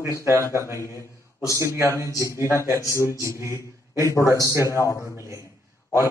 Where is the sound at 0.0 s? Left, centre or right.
Right.